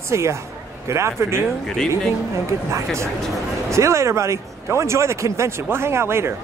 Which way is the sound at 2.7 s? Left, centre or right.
Right.